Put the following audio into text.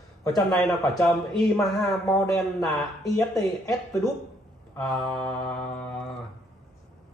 Quả trầm này là quả trầm Yamaha model là IST SW.